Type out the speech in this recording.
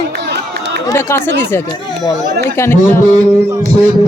এটা কাছে দিছে বল ওইখানে। শেখ।